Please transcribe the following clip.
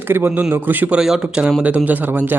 शेतकरी बंधूंनो, कृषीपुरा यूट्यूब चॅनलमध्ये तुमच्या सर्वांचे.